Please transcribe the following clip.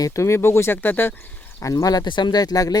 तुम्ही बघू शकता तर, आणि मला तर समजायच लागले.